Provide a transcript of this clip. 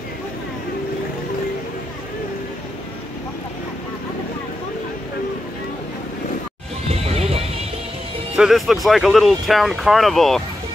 So this looks like a little town carnival.